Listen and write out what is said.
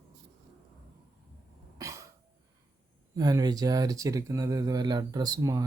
ഞാൻ വിചാരിച്ചിരിക്കുന്നത് ഇത് വല്ല അഡ്രസ്സ്.